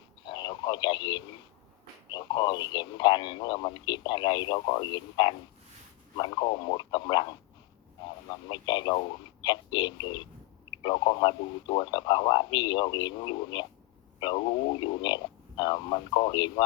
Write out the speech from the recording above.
เราก็จะเห็น เราก็เห็นทัน เมื่อมันคิดอะไรเราก็เห็นทัน มันก็หมดกำลัง มันไม่ใช่เราชัดเจนเลย เราก็มาดูตัวสภาวะที่เราเห็นอยู่เนี่ย เรารู้อยู่เนี่ย มันก็เห็นว่า